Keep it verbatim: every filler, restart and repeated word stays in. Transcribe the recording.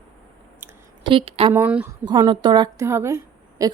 ঠিক এমন ঘনত্ব রাখতে হবে।